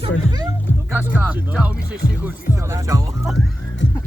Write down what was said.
Kaśka, chciało mi się siku, mi się odechciało.